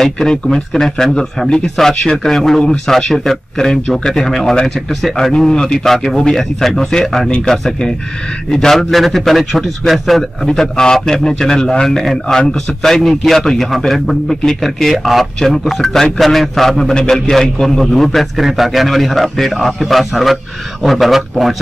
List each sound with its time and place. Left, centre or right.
0.0 s a man's voice: centre
10.5 s a man's voice: centre